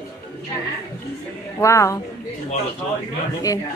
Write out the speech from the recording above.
Wow. Yeah.